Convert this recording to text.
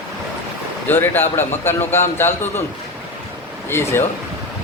જો રેટા, આપણા મકાનનું કામ ચાલતું હતું ને, એ છે હો.